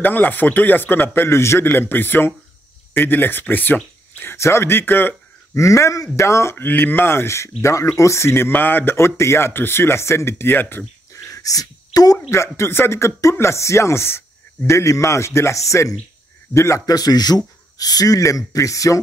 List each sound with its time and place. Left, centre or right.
0.0 s a man's voice: left
4.4 s speech: left
5.6 s speech: left
6.5 s speech: left
11.2 s a sound: left
12.5 s speech: left
14.7 s speech: left
16.8 s speech: left